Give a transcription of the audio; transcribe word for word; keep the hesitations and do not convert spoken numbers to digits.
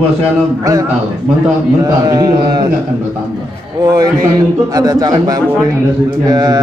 Suasana mental, mental, mental. Jadi orang itu nggak akan bertambah. Oh, ini ada caleg Pak Buri juga.